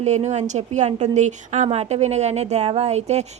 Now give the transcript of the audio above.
లేను అని చెప్పి అంటుంది. ఆ మాట వినగానే దేవా అయితే.